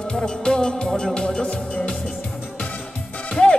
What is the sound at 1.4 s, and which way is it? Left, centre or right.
Music, left.